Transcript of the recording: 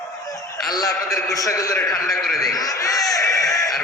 আল্লাহ আপনাদের গোসাগুলোরে ঠান্ডা করে দিন। আর।